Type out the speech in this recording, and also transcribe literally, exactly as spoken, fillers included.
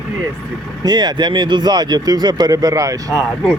двісті. Ні, я маю в виду ззаді, ти вже перебираєш. А, ну.